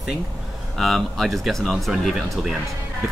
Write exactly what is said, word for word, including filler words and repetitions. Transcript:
Um, I just guess an answer and leave it until the end.